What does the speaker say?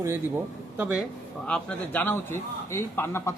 দিব। তবে আপনাদের জানা উচিত এই পান্না পাথর।